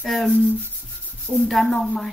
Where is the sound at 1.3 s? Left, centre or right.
Centre.